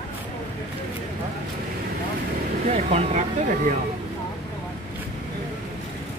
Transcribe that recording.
क्या कॉन्ट्रैक्टर है भैया?